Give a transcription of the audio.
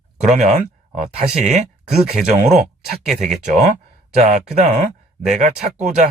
그러면 다시 그 계정으로 찾게 되겠죠. 자, 그 다음 내가 찾고자